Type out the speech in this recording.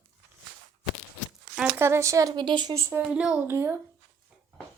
Arkadaşlar, bir de şu şöyle oluyor.